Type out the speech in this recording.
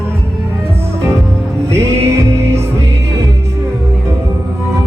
Please be true.